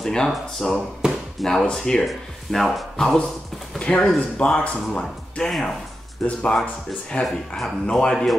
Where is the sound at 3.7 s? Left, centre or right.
Left.